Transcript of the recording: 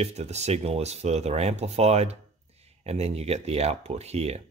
Shifter, the signal is further amplified, and then you get the output here.